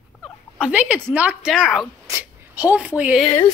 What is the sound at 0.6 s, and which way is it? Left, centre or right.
Speech, centre.